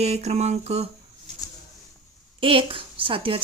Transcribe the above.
क्रमांक 1 सातव्या.